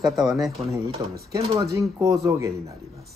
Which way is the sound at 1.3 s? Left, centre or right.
Centre.